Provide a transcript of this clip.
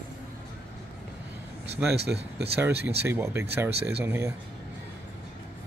So there's the terrace. You can see what a big terrace it is on here.